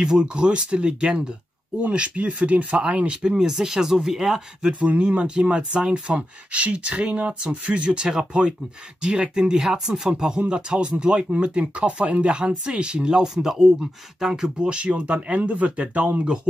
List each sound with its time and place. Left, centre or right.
0.0 s speech: right
4.7 s speech: right; by 14.5 s centre
14.6 s speech: right